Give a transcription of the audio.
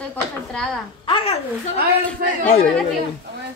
Estoy concentrada. Hágalo, solo Ay, ay, ay, ay.